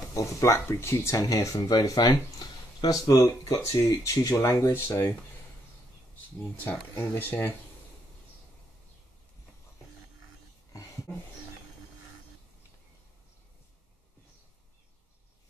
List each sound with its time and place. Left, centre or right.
0.1 s speech: left
1.1 s speech: left
7.0 s speech: left